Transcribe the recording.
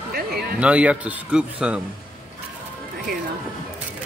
No, you have to scoop some. Here now.